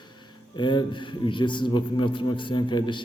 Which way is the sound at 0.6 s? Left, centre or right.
Centre.